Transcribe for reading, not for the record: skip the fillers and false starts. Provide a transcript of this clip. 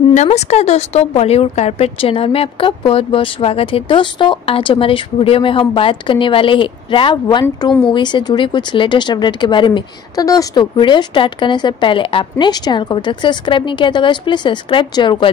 नमस्कार दोस्तों, Bollywood carpet channel में आपका बहुत बहुत स्वागत है। दोस्तों आज हमारे इस वीडियो में हम बात करने वाले हैं रा 1 2 मूवी से जुड़ी कुछ लेटेस्ट अपडेट के बारे में। तो दोस्तों वीडियो स्टार्ट करने से पहले आपने इस चैनल को अभी तक सब्सक्राइब नहीं किया तो guys please subscribe जरूर कर।